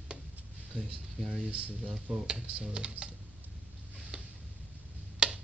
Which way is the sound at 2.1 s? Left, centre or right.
Centre.